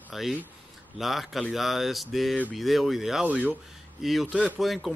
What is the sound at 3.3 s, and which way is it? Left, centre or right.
Speech, right.